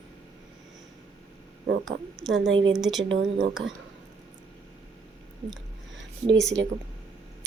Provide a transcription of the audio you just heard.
നോക്കാം, നന്നായി വെന്തിട്ടുണ്ടോ എന്ന് നോക്കാം. പിന്നെ വിസിലൊക്കെ.